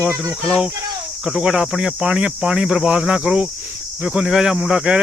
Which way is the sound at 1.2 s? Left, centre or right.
Centre.